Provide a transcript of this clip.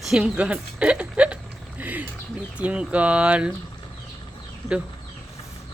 ชิมก่อน นี่ชิมก่อน ดู